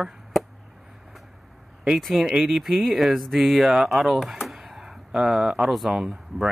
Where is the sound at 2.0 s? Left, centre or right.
Centre.